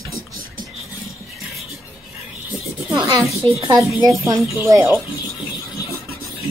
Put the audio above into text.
Not actually, because this one's blue.